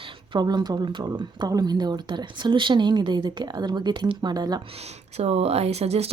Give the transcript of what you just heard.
Problem, problem, problem, problem ಹಿಂದೆ ಓಡ್ತಾರೆ. Solution ಏನಿದೆ ಇದಕ್ಕೆ, ಅದ್ರ ಬಗ್ಗೆ ಥಿಂಕ್ ಮಾಡಲ್ಲ. So I suggest.